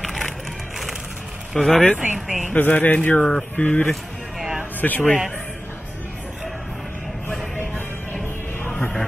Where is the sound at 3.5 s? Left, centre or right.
Left.